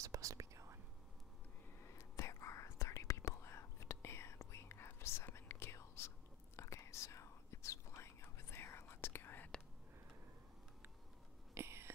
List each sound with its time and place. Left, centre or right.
0.0 s whispering: right
2.0 s whispering: left
11.5 s whispering: right